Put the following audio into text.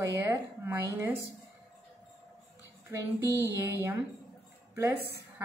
Square minus 20 am plus.